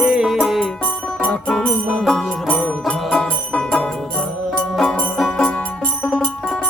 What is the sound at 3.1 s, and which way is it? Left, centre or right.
Music, centre.